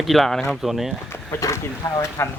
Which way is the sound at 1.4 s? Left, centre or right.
Left.